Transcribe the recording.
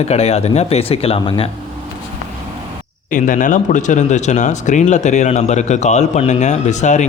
கிடையாதுங்க, பேசிக்கலாமுங்க. இந்த நிலம் பிடிச்சிருந்துச்சுன்னா ஸ்க்ரீனில் தெரிகிற நம்பருக்கு கால் பண்ணுங்கள், விசாரிங்க.